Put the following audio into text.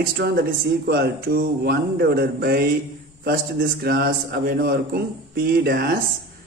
Next one, that is equal to 1 divided by first this cross. அப்போ என்ன இருக்கும்? P dash.